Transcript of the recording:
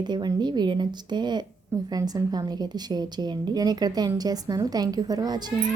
అయితే ఇవ్వండి. వీడియో నచ్చితే మీ ఫ్రెండ్స్ అండ్ ఫ్యామిలీకి అయితే షేర్ చేయండి. నేను ఇక్కడైతే ఎండ్ చేస్తున్నాను. Thank you for watching.